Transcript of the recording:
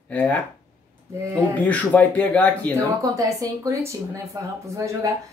O bicho vai pegar aqui, então, né? Acontece em Curitiba, né? Farrapos vai jogar.